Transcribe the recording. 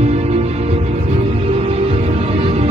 (no speech)